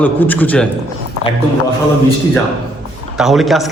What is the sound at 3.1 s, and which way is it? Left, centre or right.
Speech, centre.